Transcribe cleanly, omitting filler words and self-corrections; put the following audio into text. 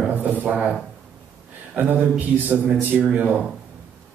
Of the flat, another piece of material.